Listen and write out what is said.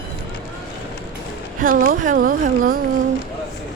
Hello, hello, hello.